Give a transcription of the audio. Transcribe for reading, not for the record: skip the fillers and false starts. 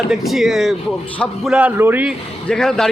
দেখছি সবগুলা লরি যেখানে দাঁড়িয়ে।